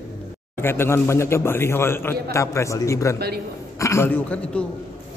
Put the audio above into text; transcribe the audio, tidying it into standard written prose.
Terkait dengan banyaknya baliho Capres Gibran. Baliho kan itu.